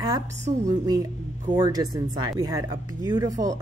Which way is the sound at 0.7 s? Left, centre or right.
Centre.